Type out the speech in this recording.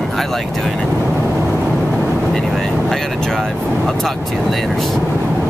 I like doing it. Anyway, I gotta drive. I'll talk to you later.